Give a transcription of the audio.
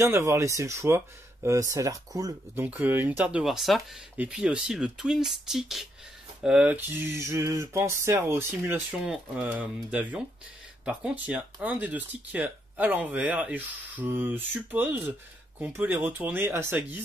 Bien d'avoir laissé le choix, ça a l'air cool, donc il me tarde de voir ça. Et puis il y a aussi le Twin Stick qui je pense sert aux simulations d'avion. Par contre il y a un des deux sticks qui est à l'envers et je suppose qu'on peut les retourner à sa guise.